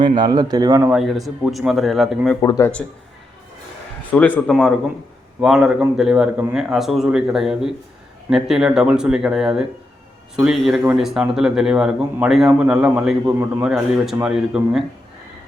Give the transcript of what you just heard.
நல்ல தெளிவான வாய் கிடச்சி பூச்சி மாத்திரை எல்லாத்துக்குமே கொடுத்தாச்சு. சுழி சுத்தமாக இருக்கும், வால் இறக்கம் தெளிவாக இருக்குங்க. அசவு சுழி கிடையாது, நெத்தியில் டபுள் சுழி கிடையாது. சுழி இருக்க வேண்டிய ஸ்தானத்தில் தெளிவாக இருக்கும். மடிகாம்பு நல்லா மல்லிகைப்பூ மட்டும் மாதிரி அள்ளி வச்ச மாதிரி இருக்குங்க.